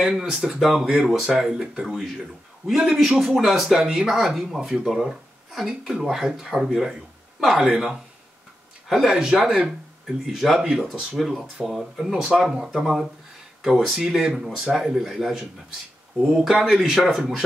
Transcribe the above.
استخدام غير وسائل للترويج له، ويلي بيشوفوه ناس تانيين عادي وما في ضرر، يعني كل واحد حر برأيه، ما علينا. هلا الجانب الإيجابي لتصوير الأطفال أنه صار معتمد كوسيلة من وسائل العلاج النفسي، وكان لي شرف.